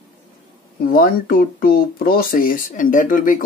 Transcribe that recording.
1 to 2 process, and that will be